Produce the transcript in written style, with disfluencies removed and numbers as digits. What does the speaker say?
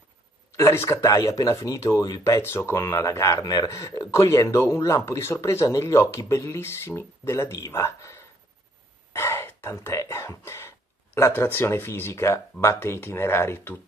La riscattai appena finito il pezzo con la Garner, cogliendo un lampo di sorpresa negli occhi bellissimi della diva. Tant'è, l'attrazione fisica batte itinerari tutte.